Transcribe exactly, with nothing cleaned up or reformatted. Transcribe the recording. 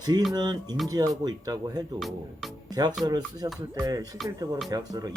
주인은 인지하고 있다고 해도 계약서를 쓰셨을 때 실질적으로 계약서를